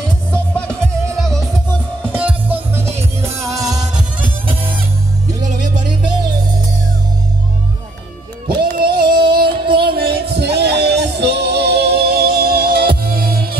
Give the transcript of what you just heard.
Eso pa' que la gocemos, nada con medida. Y óigalo bien, pariente. Todo con exceso.